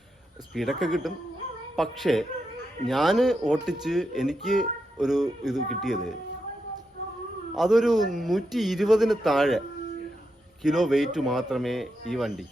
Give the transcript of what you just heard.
സ്പീഡൊക്കെ കിട്ടും. പക്ഷേ ഞാൻ ഓട്ടിച്ച് എനിക്ക് ഒരു ഇത് കിട്ടിയത് അതൊരു 120-ന് താഴെ കിലോ വെയിറ്റ് മാത്രമേ ഈ വണ്ടിക്ക്.